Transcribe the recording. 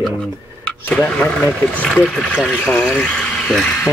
So that might make it stick at some time. Yeah.